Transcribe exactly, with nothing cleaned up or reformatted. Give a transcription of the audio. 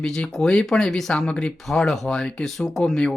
બીજી કોઈ પણ એવી સામગ્રી, ફળ હોય કે સૂકો મેવો.